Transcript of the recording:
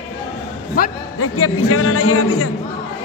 देखिए पीछे वाला लाइएगा पीछे।